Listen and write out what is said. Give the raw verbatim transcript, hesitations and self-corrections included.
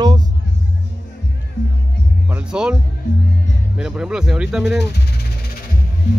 Para el sol. Miren, por ejemplo, la señorita, miren.